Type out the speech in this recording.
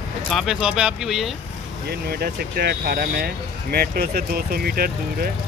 कहाँ पे शॉप है आपकी भैया? ये नोएडा सेक्टर 18 में है, मेट्रो से 200 मीटर दूर है।